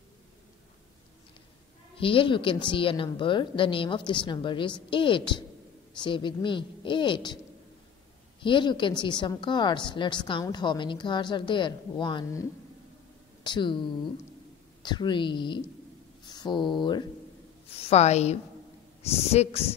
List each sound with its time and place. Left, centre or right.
2.0 s a woman's voice: centre
8.4 s a woman's voice: centre
14.8 s a woman's voice: centre